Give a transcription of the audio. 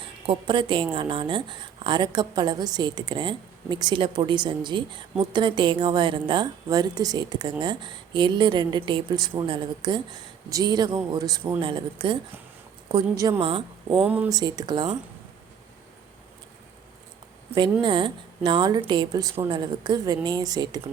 கொப்பரை தேங்காய் நான் அரை கப் அளவு சேர்த்துக்கிறேன். மிக்சியில் பொடி செஞ்சு முத்தின தேங்காவாக இருந்தால் வறுத்து சேர்த்துக்கோங்க. எள் 2 டேபிள் ஸ்பூன் அளவுக்கு, ஜீரகம் 1 ஸ்பூன் அளவுக்கு, கொஞ்சமாக ஓமம் சேர்த்துக்கலாம். வெண்ணெய் 4 டேபிள் ஸ்பூன் அளவுக்கு வெண்ணெயை சேர்த்துக்கணும்.